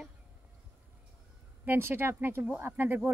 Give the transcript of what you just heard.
দেন সেটা আপনাদের।